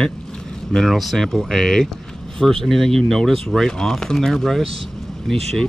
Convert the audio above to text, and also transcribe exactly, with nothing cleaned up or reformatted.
Mineral sample A. First, anything you notice right off from there, Bryce? Any shape?